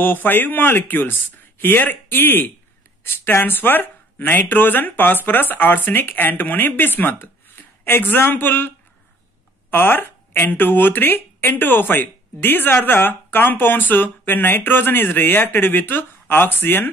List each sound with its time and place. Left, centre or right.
0.0 s speech: left